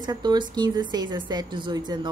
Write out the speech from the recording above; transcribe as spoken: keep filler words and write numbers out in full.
quatorze, quinze, dezesseis, dezessete, dezoito, dezenove.